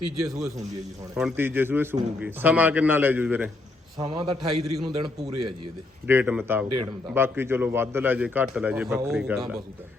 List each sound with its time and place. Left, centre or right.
1.1 s a man's voice: centre; by 4.8 s right
5.3 s speech: right
6.1 s a man's voice: centre